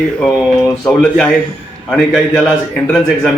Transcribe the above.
सवलती आहेत आणि काही त्याला एंट्रन्स एक्झाम.